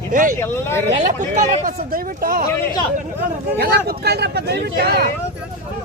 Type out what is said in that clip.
ಎಲ್ಲ ಕುತ್ಕೊಳ್ರಪ್ಪ ದಯವಿಟ್ಟು, ಎಲ್ಲ ಕುತ್ಕೊಳ್ರಪ್ಪ ದಯವಿಟ್ಟು.